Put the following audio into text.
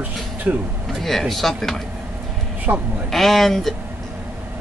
Too, I think. Yeah, something like that. Something like that. And